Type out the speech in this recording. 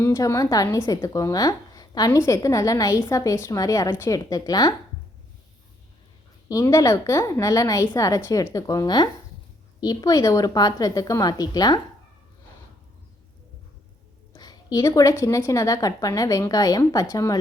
கொஞ்சமாக தண்ணி சேர்த்துக்கோங்க. தண்ணி சேர்த்து நல்லா நைஸாக பேஸ்ட் மாதிரி அரைச்சி எடுத்துக்கலாம். இந்த அளவுக்கு நல்லா நைஸாக அரைச்சி எடுத்துக்கோங்க. இப்போ இதை ஒரு பாத்திரத்துக்கு மாற்றிக்கலாம். இது கூட சின்ன சின்னதாக கட் பண்ண வெங்காயம், பச்சை.